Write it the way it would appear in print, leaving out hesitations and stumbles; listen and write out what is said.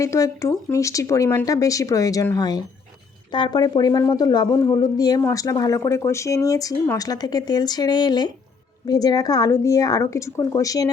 তো একটু মিষ্টির পরিমাণটা বেশি প্রয়োজন হয়। তারপরে পরিমাণ মতো লবণ হলুদ দিয়ে মশলা ভালো করে কষিয়ে নিয়েছি। মশলা থেকে তেল ছেড়ে এলে ভেজে রাখা আলু দিয়ে আরও কিছুক্ষণ কষিয়ে।